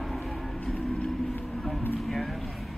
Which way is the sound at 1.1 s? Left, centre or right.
Centre.